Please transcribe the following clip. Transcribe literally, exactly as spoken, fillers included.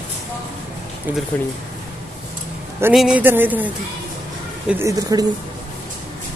इधर खड़ी है। नहीं नहीं इधर है, इधर है, इधर इधर खड़ी है।